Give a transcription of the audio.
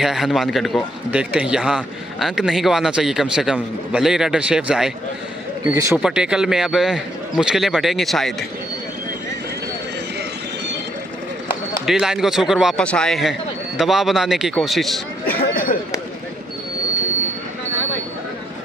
है हनुमानगढ़ को। देखते हैं यहाँ अंक नहीं गंवाना चाहिए कम से कम, भले ही रेडर सेफ जाए, क्योंकि सुपर टेकल में अब मुश्किलें बढ़ेंगी शायद। डी लाइन को छूकर वापस आए हैं, दबाव बनाने की कोशिश।